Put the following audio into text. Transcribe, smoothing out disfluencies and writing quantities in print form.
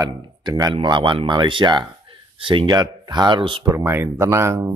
Dengan melawan Malaysia, sehingga harus bermain tenang.